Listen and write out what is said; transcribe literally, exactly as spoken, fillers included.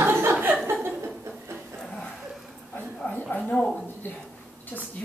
I, I, I know, just you.